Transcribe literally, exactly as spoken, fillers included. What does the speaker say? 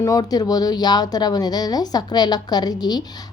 ನೋಡ್ತಿರ್ಬೋದು ಯಾವ ಥರ ಬಂದಿದೆ ಅಂದರೆ ಸಕ್ಕರೆ ಎಲ್ಲ ಕರಗಿ.